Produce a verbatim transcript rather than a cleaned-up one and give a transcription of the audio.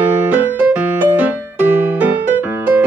(no speech)